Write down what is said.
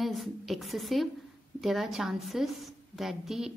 Is excessive, there are chances that the